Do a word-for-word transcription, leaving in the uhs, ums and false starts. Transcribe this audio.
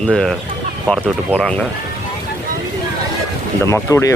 வந்து பார்த்து விட்டு போகிறாங்க. இந்த மக்களுடைய.